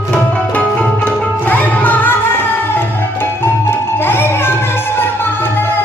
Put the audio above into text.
Jai Mahadev, Jai Rameshwar Mahadev.